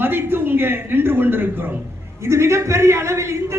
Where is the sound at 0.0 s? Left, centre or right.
Right.